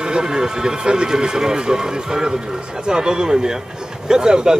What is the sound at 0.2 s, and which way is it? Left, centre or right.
Speech, right.